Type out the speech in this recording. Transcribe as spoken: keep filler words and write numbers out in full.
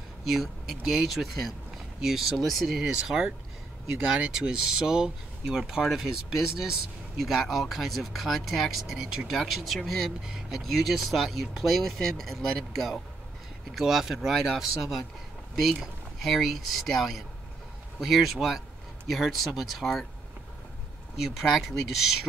You engaged with him. You solicited his heart. You got into his soul. You were part of his business. You got all kinds of contacts and introductions from him, and you just thought you'd play with him and let him go. And go off and ride off some big, hairy stallion. Well, here's what. You hurt someone's heart. You practically destroyed.